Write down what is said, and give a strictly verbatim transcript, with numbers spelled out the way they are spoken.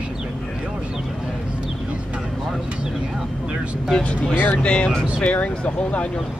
Dealerships that has these kind of cars sitting out. There's the air dams, the fairings, the whole nine yards.